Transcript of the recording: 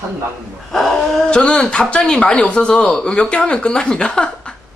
저는 답장이 많이 없어서 몇 개 하면 끝납니다.